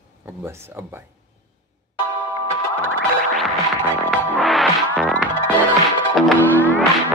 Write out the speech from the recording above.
अब बस, अब बाय।